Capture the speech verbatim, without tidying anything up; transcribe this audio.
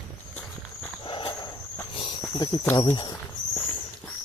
Такий травень.